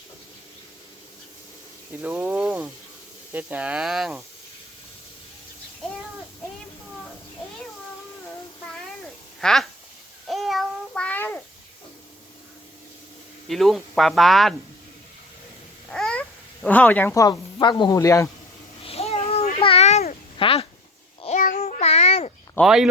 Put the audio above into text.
อีลุงเฮ็ดหยัง ฮะ อีลุงปลาบ้าน เว้าหยังพ่อฟังบ่ฮู้เรื่อง ฮะ อ๋ออี